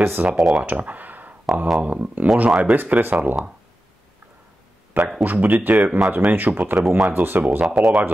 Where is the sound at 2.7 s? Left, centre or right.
Right.